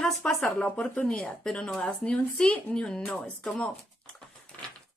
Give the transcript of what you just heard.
Dejas pasar la oportunidad, pero no das ni un sí ni un no. Es como,